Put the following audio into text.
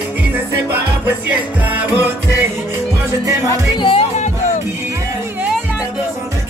Il ne sait pas apprécier ta beauté. Moi je t'aime avec ou sans maquillage. Si t'as besoin de